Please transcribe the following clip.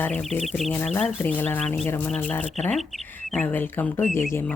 எல்லோரும் எப்படி இருக்கிறீங்க? நல்லா இருக்கிறீங்களா? நான் இங்கே ரொம்ப நல்லா இருக்கிறேன். Welcome to JJ.